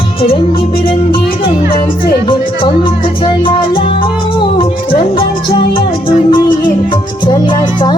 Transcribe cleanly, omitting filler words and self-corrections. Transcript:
रंगी बिरंगी रंगांचे हे पंख चला लावू, रंगांच्या या दुनियेत चला.